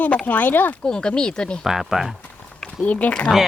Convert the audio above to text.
บอกหอยเด้อ กุ้งก็มีตัวนี้ ปลาปลา นี่เด้อครับ